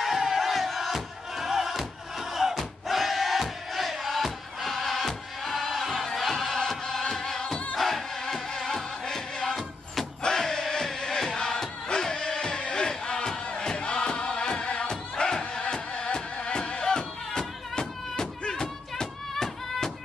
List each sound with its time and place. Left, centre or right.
0.0 s battle cry: centre
4.2 s music: centre
10.2 s crowd: centre
12.7 s music: left
18.5 s a sound: left